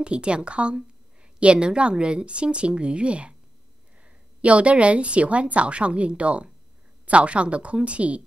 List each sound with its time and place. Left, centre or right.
0.0 s a woman's voice: centre